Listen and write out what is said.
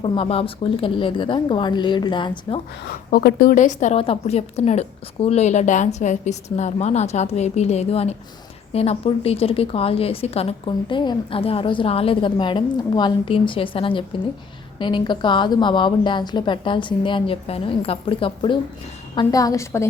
అప్పుడు మా బాబు స్కూల్కి వెళ్ళలేదు కదా, ఇంకా వాడు లేడు డ్యాన్స్లో. ఒక 2 డేస్ తర్వాత అప్పుడు చెప్తున్నాడు, స్కూల్లో ఇలా డ్యాన్స్ వేపిస్తున్నారు మా, నా చేత వేపిలేదు అని. నేను అప్పుడు టీచర్కి కాల్ చేసి కనుక్కుంటే, అదే ఆ రోజు రాలేదు కదా మేడం, వాళ్ళని టీమ్స్ చేశానని చెప్పింది. నేను ఇంకా కాదు, మా బాబుని డ్యాన్స్లో పెట్టాల్సిందే అని చెప్పాను. ఇంకా అప్పటికప్పుడు అంటే ఆగస్టు 15.